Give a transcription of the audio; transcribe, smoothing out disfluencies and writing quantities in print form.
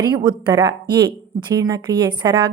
ಸರಿ ಉತ್ತರ ಎ ಜೀರ್ಣಕ್ರಿಯೆ.